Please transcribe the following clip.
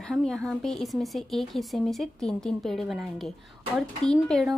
हम यहाँ पे इसमें से एक हिस्से में से 3-3 पेड़े बनाएंगे और 3 पेड़ों।